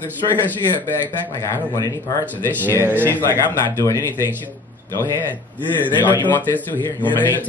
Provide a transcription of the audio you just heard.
Straight she had back like, I don't want any parts of this shit. She's like, I'm not doing anything. She go ahead. Yeah, you want this too? Here, you want my name?